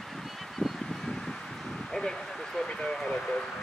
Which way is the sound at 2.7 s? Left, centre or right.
Centre.